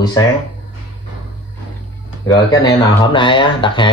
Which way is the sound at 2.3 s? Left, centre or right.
Centre.